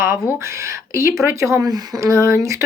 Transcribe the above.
І протягом ніхто.